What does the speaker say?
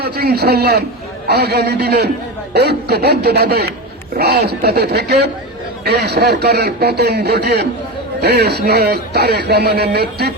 ইনশাল্লাহ আগামী দিনে ঐক্যবদ্ধভাবে রাজপথে থেকে এই সরকারের পতন ঘটিয়ে দেশ নায়ক তারেক রহমানের নেতৃত্বে।